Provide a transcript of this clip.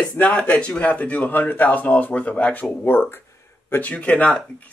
It's not that you have to do $100,000 worth of actual work, but you cannot.